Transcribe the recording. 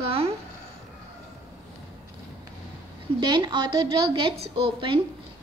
Then AutoDraw gets open.